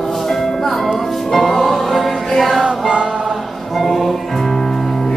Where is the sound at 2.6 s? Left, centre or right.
Right.